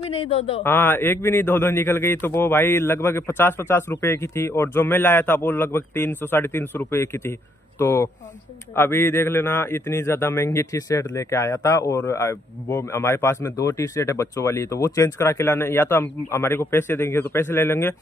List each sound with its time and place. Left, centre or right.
0.1 s speech: left
0.7 s a man's voice: centre